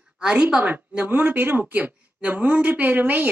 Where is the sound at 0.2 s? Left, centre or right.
Centre.